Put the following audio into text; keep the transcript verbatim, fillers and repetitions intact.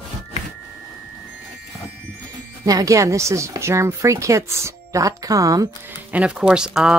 Now again, this is germ free kits dot com, and of course I'll